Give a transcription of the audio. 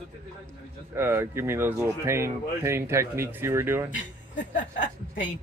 Give me those little pain techniques you were doing. Pain.